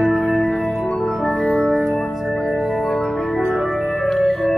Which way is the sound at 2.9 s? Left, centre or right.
Centre.